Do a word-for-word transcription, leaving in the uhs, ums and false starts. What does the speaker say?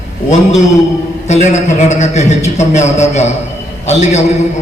ಒಂದು ಕಲ್ಯಾಣ ಕರ್ನಾಟಕಕ್ಕೆ ಹೆಚ್ಚು ಕಮ್ಮಿ ಆದಾಗ ಅಲ್ಲಿಗೆ ಅವರಿಗೆ.